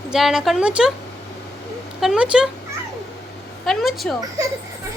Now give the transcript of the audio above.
ಜಾಣ, ಕಣ್ಮುಚ್ಚು, ಕಣ್ಮುಚ್ಚು, ಕಣ್ಮುಚ್ಚು.